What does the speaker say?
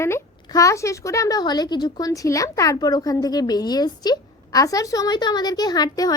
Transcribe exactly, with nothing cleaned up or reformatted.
খাওয়া শেষ করে আমরা হলে কিছুক্ষণ ছিলাম, তারপর ওখান থেকে বেরিয়ে এসেছি। আসার সময় তো আমাদেরকে হাঁটতে হয়।